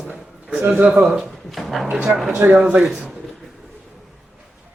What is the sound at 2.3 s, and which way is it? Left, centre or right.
Speech, right.